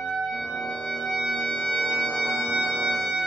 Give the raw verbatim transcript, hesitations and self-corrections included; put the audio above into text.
(no speech)